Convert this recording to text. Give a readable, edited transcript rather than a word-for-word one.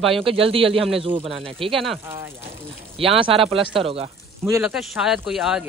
भाइयों के जल्दी जल्दी हमने जू बनाना है, ठीक है ना? हाँ यार, यहाँ सारा प्लास्टर होगा। मुझे लगता है शायद कोई आ गया।